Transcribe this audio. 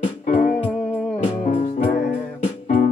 Oh, stand.